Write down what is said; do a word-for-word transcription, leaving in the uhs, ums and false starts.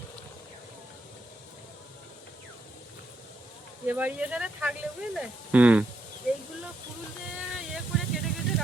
এবার এখানে থাকলে বুঝলে, হুম, এইগুলো কুড়ুল দিয়ে ইয়ে করে কেটে কেটে।